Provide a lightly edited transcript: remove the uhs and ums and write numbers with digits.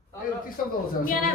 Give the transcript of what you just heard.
E, ti sam dolazim.